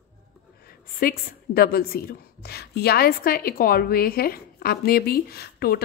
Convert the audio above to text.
600। या इसका एक और वे है, आपने अभी टोटल।